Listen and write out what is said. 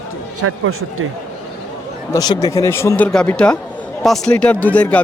60-65। দর্শক দেখেন এই সুন্দর গাবিটা, 5 লিটার দুধের গাবি।